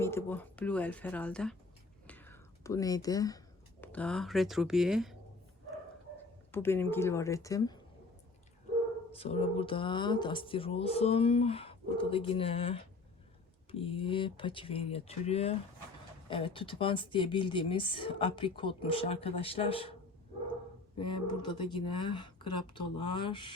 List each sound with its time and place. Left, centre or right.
0.0 s speech: centre
6.5 s speech: centre
9.1 s speech: centre
21.0 s speech: centre